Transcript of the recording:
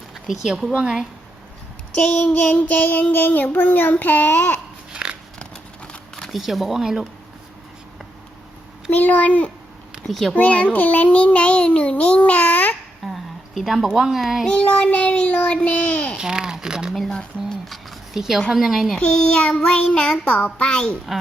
สีเขียวพูดว่าไง ใจเย็นๆใจเย็นๆอย่าเพิ่งยอมแพ้ สีเขียวบอกว่าไงลูก ไม่รอน สีเขียวพูด ไม่ ว่าไงลูก รอนทีละนิดนะอยู่หนูนิ่งนะ สีดำบอกว่าไง ไม่รอดแน่ไม่รอดแน่ จ้าสีดำไม่รอดแน่ สีเขียวทำยังไงเนี่ย พยายามว่ายน้ำต่อไป